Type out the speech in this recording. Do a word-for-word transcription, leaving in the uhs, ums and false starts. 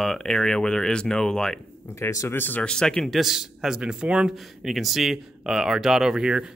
area where there is no light. Okay, so this is our second disc has been formed, and you can see uh, our dot over here.